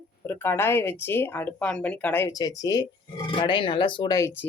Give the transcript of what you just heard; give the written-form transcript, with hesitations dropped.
ஒரு கடாயை வச்சு அடுப்பு ஆன் பண்ணி கடாய் வச்சாச்சு. கடாய் நல்லா சூடாயிடுச்சு.